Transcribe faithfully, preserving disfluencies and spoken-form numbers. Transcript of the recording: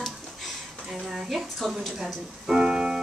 And uh, yeah, it's called Winter Pageant.